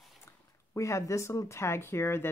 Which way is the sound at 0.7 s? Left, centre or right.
Left.